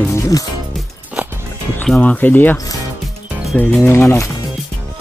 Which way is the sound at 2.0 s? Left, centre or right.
Left.